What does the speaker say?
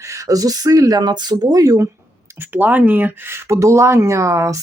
Зусилля над собою в плані подолання.